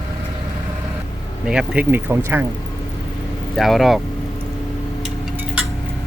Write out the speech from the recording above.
นี่ครับเทคนิคของช่าง จะเอารอก